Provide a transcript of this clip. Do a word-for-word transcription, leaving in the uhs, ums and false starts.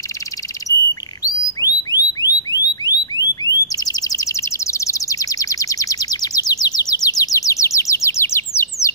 (no speech)